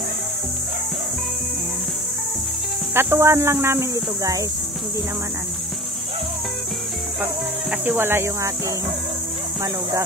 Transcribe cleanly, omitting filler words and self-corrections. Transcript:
Ayan. Katuwaan lang namin ito, guys. Hindi naman ano. Kasi wala yung aking manugang.